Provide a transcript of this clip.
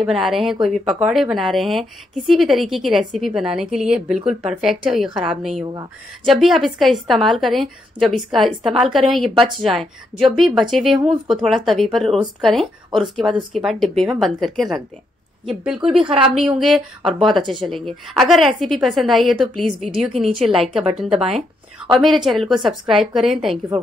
बना रहे हैं, कोई भी पकौड़े बना रहे हैं, किसी भी तरीके की रेसिपी बनाने के लिए बिल्कुल परफेक्ट है और ये ख़राब नहीं होगा। जब भी आप इसका इस्तेमाल करें, जब इसका इस्तेमाल करें ये बच जाएं, जब भी बचे हुए हों उसको थोड़ा तवे पर रोस्ट करें और उसके बाद डिब्बे में बंद करके रख दें। ये बिल्कुल भी ख़राब नहीं होंगे और बहुत अच्छे चलेंगे। अगर रेसिपी पसंद आई है तो प्लीज़ वीडियो के नीचे लाइक का बटन दबाएं और मेरे चैनल को सब्सक्राइब करें। Thank you for.